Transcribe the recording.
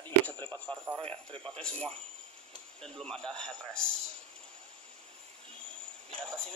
Nggak bisa tripod taruh ya, tripodnya semua, dan belum ada headrest. Di atas ini.